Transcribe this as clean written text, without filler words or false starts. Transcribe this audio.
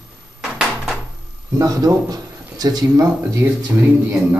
ناخدو التتمة ديال التمرين ديالنا.